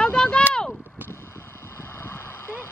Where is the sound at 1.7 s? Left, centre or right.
Left.